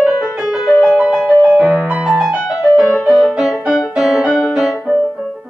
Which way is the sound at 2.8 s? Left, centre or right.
Centre.